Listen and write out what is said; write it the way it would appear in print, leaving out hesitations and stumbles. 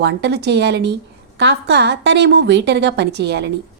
వంటలు చేయాలని, కాఫ్కా తనేమో వెయిటర్గా పనిచేయాలని.